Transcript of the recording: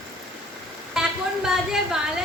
এখন বাজে বেলা।